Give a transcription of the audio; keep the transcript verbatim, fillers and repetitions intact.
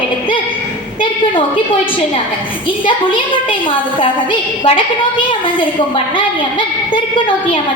எடுத்து தெற்கு நோக்கி போயிட்டு இருந்தாங்க. இந்த புளியங்கொட்டை மாவுக்காகவே வடக்கு நோக்கி அமர்ந்திருக்கும் பண்ணாரி அம்மன் தெற்கு நோக்கி.